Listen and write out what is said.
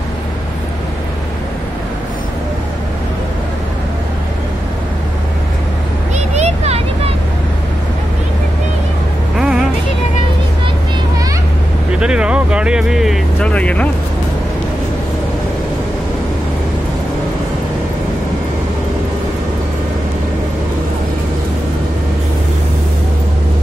इधर ही रहो, गाड़ी अभी चल रही है ना।